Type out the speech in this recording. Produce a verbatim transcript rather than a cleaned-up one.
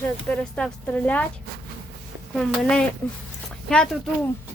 Перестав стріляти. У мене я тут у.